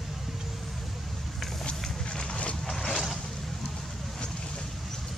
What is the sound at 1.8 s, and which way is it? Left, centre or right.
Walk, left.